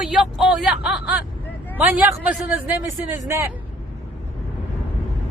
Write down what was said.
Yok o ya. Aa. Manyak mısınız ne misiniz ne?